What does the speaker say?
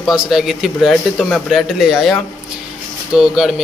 पास रह गई थी ब्रेड, तो मैं ब्रेड ले आया। तो घर में।